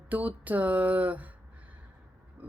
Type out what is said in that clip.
Тут.